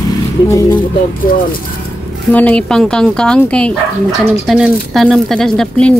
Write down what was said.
Dito yung butang kuan. Mo nang ipangkangkaang kay magtanom-tanom tanom tadas daplin.